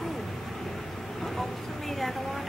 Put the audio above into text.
Uh-oh, somebody's out of water.